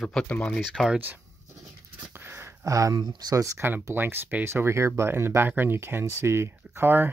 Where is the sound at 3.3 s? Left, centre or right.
Right.